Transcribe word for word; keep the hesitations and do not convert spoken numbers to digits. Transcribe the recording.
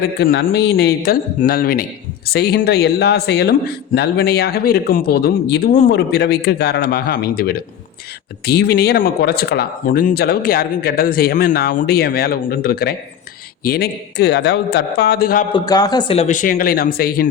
நன்மையை நினைத்தல் நல்வினை. செய்கின்ற எல்லா செயலும் நல்வினையாகவே இருக்கும் போதும் இதுவும் ஒரு பிறவிக்கு காரணமாக அமைந்துவிடும். தீவினையை நம்ம குறைச்சிக்கலாம். முடிஞ்ச அளவுக்கு யாருக்கும் கெட்டது செய்யாமல் நான் உண்டு என் வேலை உண்டுன்னு இருக்கிறேன். எனக்கு அதாவது தற்பாதுகாப்புக்காக சில விஷயங்களை நாம் செய்கின்ற.